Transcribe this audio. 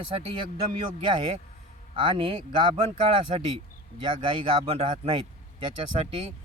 साठी एकदम योग्य आहे. आणि गाभण काळासाठी, ज्या गायी गाभण राहत नाहीत त्याच्यासाठी.